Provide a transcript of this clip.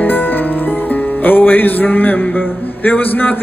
Always remember there was nothing.